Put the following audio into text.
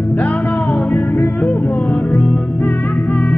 Down on your new mud run.